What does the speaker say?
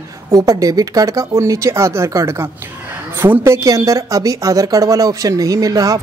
ऊपर debit card का और नीचे आधार कार्ड का। फ़ोनपे के अंदर अभी आधार कार्ड वाला ऑप्शन नहीं मिल रहा।